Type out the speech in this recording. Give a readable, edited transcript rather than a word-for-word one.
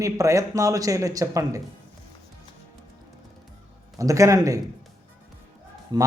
ప్రయత్నాలు చేయలేదు చెప్పండి. అందుకేనండి.